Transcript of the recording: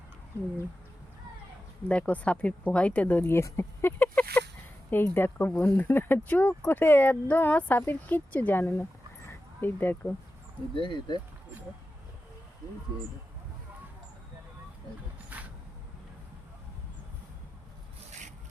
দেখো সাফির পোহাইতে দৌড়িয়েছে। এই দেখো বন্ধুরা, চুপ করে একদম, আমার সাফির কিচ্ছু জানে না। এই দেখো। এই দেখ, এই দেখ, এই দেখ, এই যে, এই দেখ, এই দেখ।